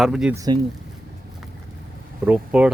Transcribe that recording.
Sarabjit Singh, Ropar.